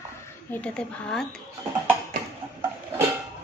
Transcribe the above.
এটাতে ভাত।